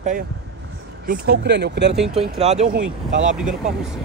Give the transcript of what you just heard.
Junto com a Ucrânia. A Ucrânia tentou entrar, deu ruim. Tá lá brigando com a Rússia.